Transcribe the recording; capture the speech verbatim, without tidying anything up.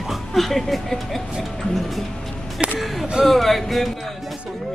Oh my goodness.